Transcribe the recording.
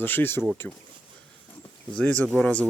За 6 років. Здається, два рази.